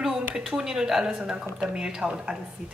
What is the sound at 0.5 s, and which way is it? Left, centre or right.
Speech, centre.